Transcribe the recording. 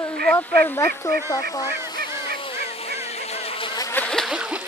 Je vois pas le bateau, papa.